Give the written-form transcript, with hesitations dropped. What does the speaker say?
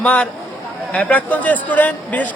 আমার প্রাক্তন যে স্টুডেন্ট, বিশেষ।